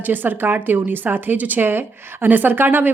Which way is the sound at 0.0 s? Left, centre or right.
Right.